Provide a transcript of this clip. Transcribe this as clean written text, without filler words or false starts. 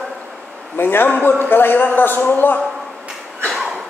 Menyambut kelahiran Rasulullah.